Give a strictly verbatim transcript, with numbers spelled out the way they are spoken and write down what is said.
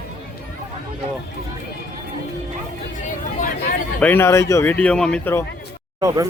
જો, બન્યા રહીજો વિડીયોમાં મિત્રો.